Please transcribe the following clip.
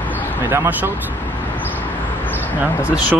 Wenn ihr da mal schaut, ja, das ist schon.